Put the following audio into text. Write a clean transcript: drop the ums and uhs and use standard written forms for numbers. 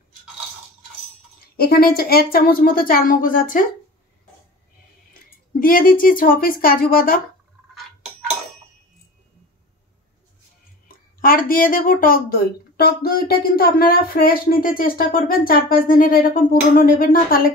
এখানে 1 চামচ মতো চারমগজ আছে। দিয়ে দিচ্ছি 6 পিস কাজু বাদাম, আর দিয়ে দেব টক দই। টক দইটা কিন্তু আপনারা ফ্রেশ নিতে চেষ্টা করবেন, 4-5 দিনের এরকম পুরনো নেবেন না, তাহলে।